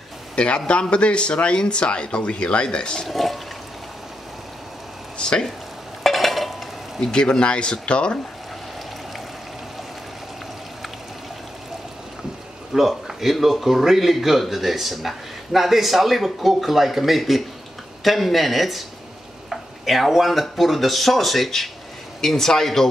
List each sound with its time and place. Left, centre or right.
0.7 s speech: left
3.1 s speech: centre
5.1 s a sound: left
6.0 s a sound: centre
7.0 s speech: left
12.7 s speech: centre